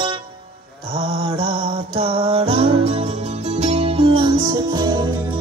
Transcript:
टाढा टाढा लान्छ कि।